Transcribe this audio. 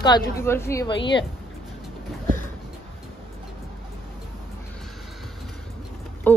काजू की बर्फी वही है।